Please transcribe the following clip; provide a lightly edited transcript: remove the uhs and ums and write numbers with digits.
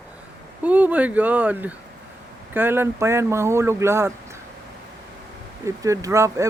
Oh my God. Kailan pa yan mahulog lahat? It will drop.